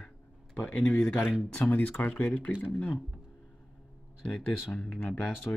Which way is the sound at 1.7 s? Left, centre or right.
Left.